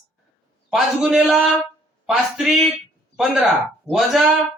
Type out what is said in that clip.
5 गुणेला 5 त्रिक 15 वजा.